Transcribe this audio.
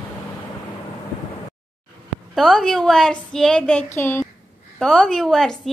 तो व्यूअर्स ये देखें, तो व्यूअर्स।